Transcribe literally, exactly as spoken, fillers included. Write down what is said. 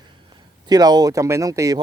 ที่เราจำเป็นต้องตีเพราะ